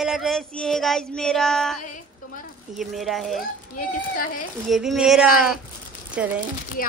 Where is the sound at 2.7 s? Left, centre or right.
Centre.